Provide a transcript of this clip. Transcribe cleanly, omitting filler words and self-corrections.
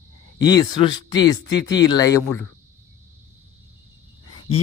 ఈ సృష్టి స్థితి లయములు.